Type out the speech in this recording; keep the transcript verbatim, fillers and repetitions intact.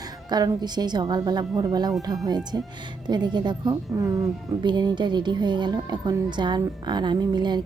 কারণ কি সেই সকালবেলা ভোরবেলা ওঠা হয়েছে। তো এদিকে দেখো বিরিয়ানিটা রেডি হয়ে গেল। এখন যার আর আমি মিলে আর।